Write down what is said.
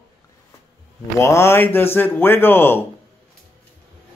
Why does it wiggle?